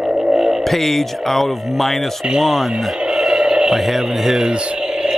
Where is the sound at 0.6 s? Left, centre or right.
Centre.